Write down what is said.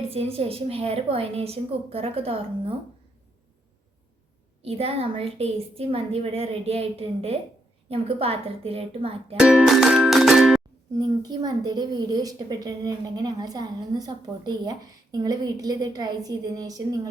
അടിച്ചതിന് ശേഷം ഹെയർ പോയതിന് ശേഷം കുക്കറൊക്കെ തുറന്നു. ഇതാ നമ്മൾ ടേസ്റ്റി മന്തി ഇവിടെ റെഡി ആയിട്ടുണ്ട്. നമുക്ക് പാത്രത്തിലോട്ട് മാറ്റാം. നിങ്ങൾക്ക് ഈ മന്തിയുടെ വീഡിയോ ഇഷ്ടപ്പെട്ടിട്ടുണ്ടെങ്കിൽ ഞങ്ങളുടെ ചാനലൊന്ന് സപ്പോർട്ട് ചെയ്യുക. നിങ്ങൾ വീട്ടിലിത് ട്രൈ ചെയ്തതിന് ശേഷം നിങ്ങൾ.